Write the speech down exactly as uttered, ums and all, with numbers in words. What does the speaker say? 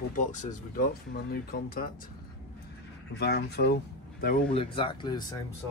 Boxes we got from our new contact, van full. They're all exactly the same size.